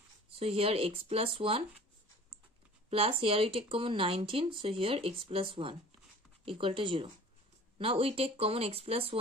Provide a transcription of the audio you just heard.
So here x plus 1 plus here we take common 19, so here x plus 1 equal to 0. Now we take common x plus 1.